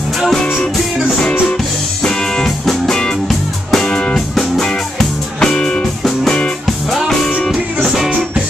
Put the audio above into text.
What you get is what you get. What you get is what you get.